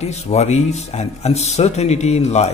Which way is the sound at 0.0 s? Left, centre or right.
Left.